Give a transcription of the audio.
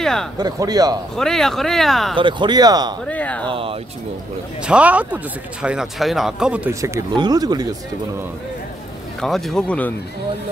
그래, Korea. Korea, Korea. 그래, 코리아. 코리아. 아, 이 친구 그래. 자꾸 저 새끼 China, China. 아까부터 이 새끼 로지로지 걸리겠어. 저거는 강아지 hug는.